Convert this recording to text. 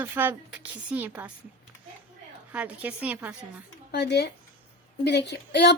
Sefer kesin yaparsın. Hadi kesin yaparsın ha. Hadi. Bir dakika. Yap.